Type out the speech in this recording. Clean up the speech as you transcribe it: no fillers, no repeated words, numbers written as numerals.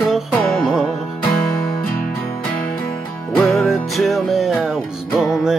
Oklahoma, where they tell me I was born.